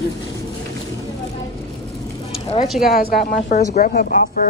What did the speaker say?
All right, you guys, got my first Grubhub offer.